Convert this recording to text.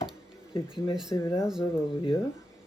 Dökülmesi biraz zor oluyor.